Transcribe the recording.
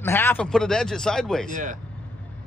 In half and put an edge it sideways. Yeah.